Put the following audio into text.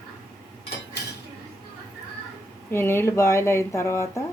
ఈ నీళ్ళు బాయిల్ అయిన తర్వాత.